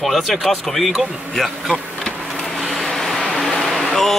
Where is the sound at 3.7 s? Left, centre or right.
Centre.